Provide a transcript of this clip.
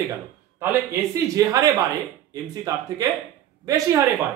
গেল। তাহলে এসি যে হারে বাড়ে, এমসি তার থেকে বেশি হারে বাড়ে।